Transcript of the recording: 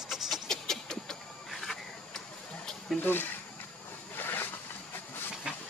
មានធំ។